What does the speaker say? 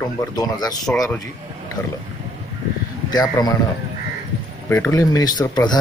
October 2016 रोजी ठरलं. त्याप्रमाणे पेट्रोलियम मिनिस्टर प्रधान.